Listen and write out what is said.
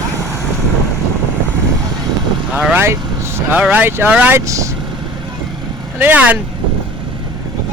Alright, alright, alright. Ano yan?